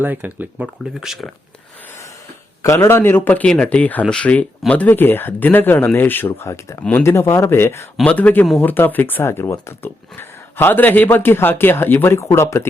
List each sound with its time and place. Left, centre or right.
0.0 s speech: right
0.9 s speech: centre
2.6 s speech: left
6.5 s speech: left
8.0 s speech: centre; by 12.6 s left